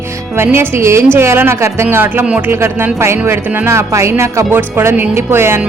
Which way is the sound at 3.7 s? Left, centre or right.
Right.